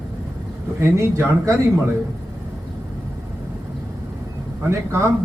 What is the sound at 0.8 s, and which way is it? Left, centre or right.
Speech, right.